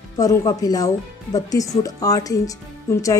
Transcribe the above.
परों का फैलाव 32 फुट 8 इंच, ऊंचाई।